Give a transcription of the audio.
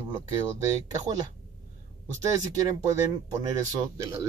Bloqueo de cajuela. Ustedes si quieren pueden poner eso de lado.